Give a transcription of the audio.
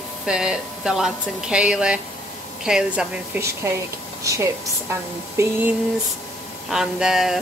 For the lads and Kaylee. Kaylee's having fish cake, chips and beans, and